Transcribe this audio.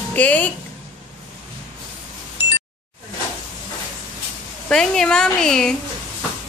Cake? Pengi, mami.